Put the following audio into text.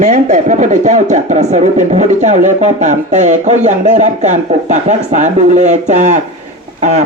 ม้แต่พระพุทธเจ้าจะตรัสรู้เป็นพระพุทธเจ้าแล้วก็ตามแต่ก็ยังได้รับการปกปักรักษาดูแลจาก